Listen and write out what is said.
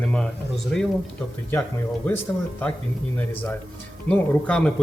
Немає розриву, тобто як ми його виставили, так він і нарізає. Ну, руками.